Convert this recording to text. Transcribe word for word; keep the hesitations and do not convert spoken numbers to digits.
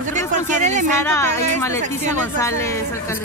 Responsabilizar a Irma Leticia González, alcalde.